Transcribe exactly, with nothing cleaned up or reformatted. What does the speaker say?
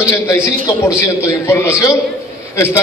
ochenta y cinco por ciento de información está.